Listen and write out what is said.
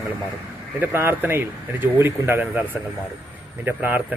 മാറും. നിന്റെ പ്രാർത്ഥനയിൽ നിന്റെ ജോലിക്കുണ്ടാകുന്ന തടസ്സങ്ങൾ മാറും. നിന്റെ പ്രാർത്ഥന.